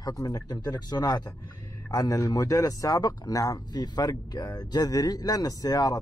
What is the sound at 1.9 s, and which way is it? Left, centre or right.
Speech, left.